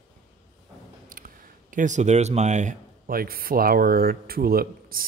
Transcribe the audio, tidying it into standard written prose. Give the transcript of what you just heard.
Okay, so there's my like flower tulip